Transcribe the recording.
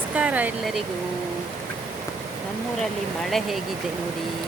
ನಮಸ್ಕಾರ ಎಲ್ಲರಿಗೂ. ನಮ್ಮೂರಲ್ಲಿ ಮಳೆ ಹೇಗಿದೆ ನೋಡಿ.